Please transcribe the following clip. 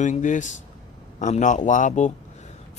Doing this, I'm not liable.